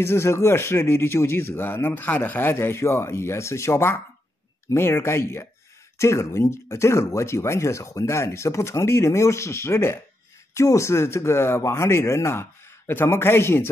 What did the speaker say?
只是恶势力的救济者，那么他的孩子在学校也是校霸，没人敢惹。这个逻辑完全是混蛋的，是不成立的，没有事实的。就是这个网上的人呢，怎么开心？